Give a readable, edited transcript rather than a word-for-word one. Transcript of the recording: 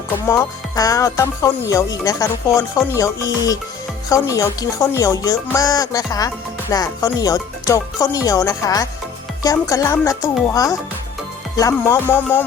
ก็เหมาะ อ้าว ตำข้าวเหนียวอีกนะคะทุกคน ข้าวเหนียวอีก ข้าวเหนียว กินข้าวเหนียวเยอะมากนะคะ น่ะ ข้าวเหนียว จกข้าวเหนียวนะคะ ยำกะลำนะตั๋ว ลำเหมาะเหมาะเหมาะ